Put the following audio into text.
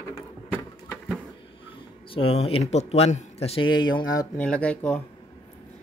So input 1 kasi yung out nilagay ko.